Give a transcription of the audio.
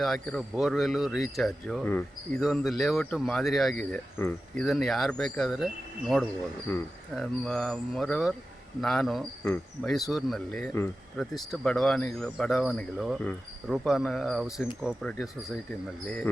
ಹಾಕಿರೋ borewell recharge ಇದೊಂದು layout ಮಾದರಿ ಆಗಿದೆ. ಇದನ್ನು ಯಾರು ಬೇಕಾದರೆ ನೋಡ್ಬೋದು. ಮೋರೋವರ್ ನಾನು ಮೈಸೂರಿನಲ್ಲಿ ಪ್ರತಿಷ್ಠ ಬಡಾವಣೆಗಳು ರೂಪಾನ ಹೌಸಿಂಗ್ ಕೋಆಪರೇಟಿವ್ ಸೊಸೈಟಿನಲ್ಲಿ.